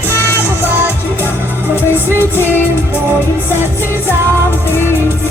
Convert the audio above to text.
Побачу я, новий світі в моїм серці завжди.